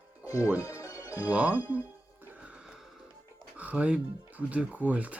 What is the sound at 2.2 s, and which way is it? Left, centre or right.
Snort, centre.